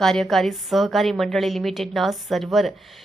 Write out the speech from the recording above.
કાર્યકારી સહકારી મંડળી લિમિટેડના સર્વર.